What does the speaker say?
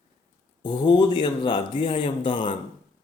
உஹூத் என்ற அத்தியாயம்தான்.